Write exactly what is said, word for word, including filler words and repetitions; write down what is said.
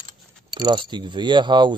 Plastik wyjechał.